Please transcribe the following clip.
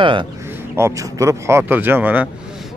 Olib chiqib turib, xotirjam mana.